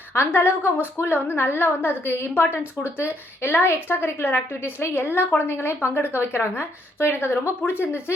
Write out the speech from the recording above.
அந்த அளவுக்கு அவங்க ஸ்கூலில் வந்து நல்லா வந்து அதுக்கு இம்பார்ட்டன்ஸ் கொடுத்து எல்லா எக்ஸ்ட்ரா கரிக்குலர் ஆக்டிவிட்டீஸ்லையும் எல்லா குழந்தைங்களையும் பங்கெடுக்க வைக்கிறாங்க. ஸோ எனக்கு அது ரொம்ப பிடிச்சிருந்துச்சு.